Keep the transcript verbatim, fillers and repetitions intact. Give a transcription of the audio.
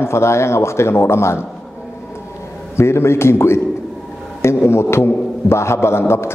Fadaayanga waqtiga noo dhammaadi meelo maykiinku ed in umutun baaha badan qabta.